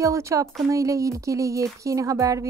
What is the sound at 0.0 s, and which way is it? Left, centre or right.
A woman's voice, right.